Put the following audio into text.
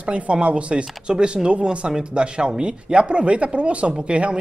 Para informar vocês sobre esse novo lançamento da Xiaomi e aproveita a promoção, porque realmente